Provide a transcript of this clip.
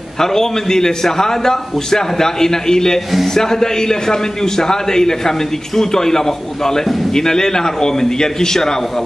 ܗܪ ܗܘ ܡܢܕܝ ܝܠܗ ܣܗܕܐ ܘܣܗܕܐ، ܐܝܢܐ ܝܠܗ ܣܗܕܐ ܝܠܗ ܚܕ ܡܢܕܝ ܘܣܗܕܐ ܝܠܗ ܚܕ ܡܢܕܝ، ܟܬܝܒܬܐ ܝܠܗ ܡܚܘܕܠܐ، ܐܝܢܐ ܠܐ ܝܠܗ ܗܪ ܗܘ ܡܢܕܝ، ܓܪܓ ܗܫܝܪ ܗܘܚ